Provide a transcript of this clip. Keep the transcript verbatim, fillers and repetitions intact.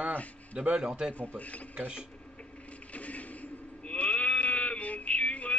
Un, double en tête, mon pote. Cache. Ouais, mon cul, ouais.